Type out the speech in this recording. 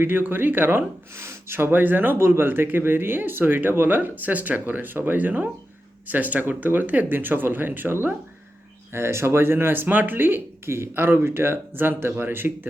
Video করি, কারণ সবাই যেন ভুলভাল থেকে বেরিয়ে সহিটা বলার চেষ্টা করে, সবাই যেন চেষ্টা করতে করতে একদিন সফল হয় ইনশাল্লাহ। সবাই যেন স্মার্টলি কি আরবিটা জানতে পারে, শিখতে।